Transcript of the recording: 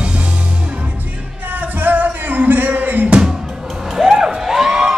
You never knew me.